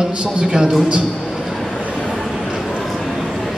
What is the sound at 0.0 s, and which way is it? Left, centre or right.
Speech, centre.